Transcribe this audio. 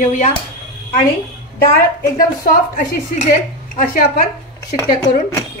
घेऊया आणि डाळ एकदम सॉफ्ट अशी शिजेल अशी आपण शिट्ट्या करून.